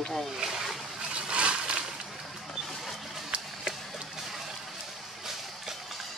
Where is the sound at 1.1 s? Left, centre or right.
Right.